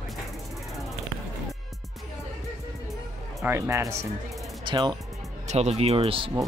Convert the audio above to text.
All right, Madison, tell the viewers what